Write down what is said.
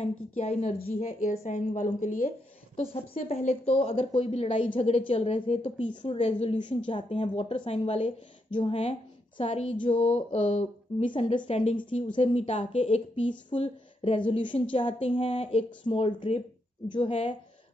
की क्या एनर्जी है एयर साइन वालों के लिए। तो सबसे पहले तो अगर कोई भी लड़ाई झगड़े चल रहे थे तो पीसफुल रेजोल्यूशन चाहते हैं। वाटर साइन वाले जो हैं सारी जो मिसअंडरस्टैंडिंग्स थी उसे मिटा के एक पीसफुल रेजोल्यूशन चाहते हैं। एक स्मॉल ट्रिप जो है।